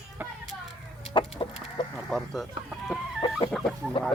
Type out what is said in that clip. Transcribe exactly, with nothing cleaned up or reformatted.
അപ്പുറത്ത്.